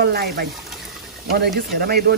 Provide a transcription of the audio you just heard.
Laay bañ. Moo tax gis nga damay doon.